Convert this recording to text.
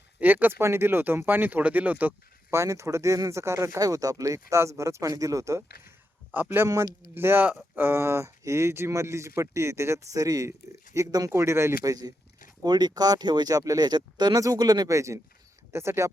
एकच पाणी दिलं होतं आणि पाणी थोडं दिलं होतं. पाणी थोडं देण्याचं कारण काय होतं, आपलं एक तासभरच पाणी दिलं होतं. आपल्या मधल्या ही जी मधली जी पट्टी आहे त्याच्यात सरी एकदम कोरडी राहिली पाहिजे. कोरडी का ठेवायची आपल्याला, ह्याच्यात तणच उगलं नाही पाहिजे. त्यासाठी.